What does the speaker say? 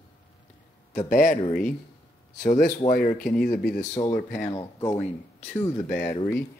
the battery. So this wire can either be the solar panel going to the battery.